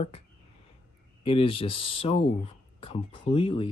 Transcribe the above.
It is just so completely